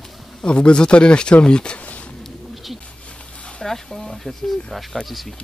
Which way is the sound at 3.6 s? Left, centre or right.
Centre.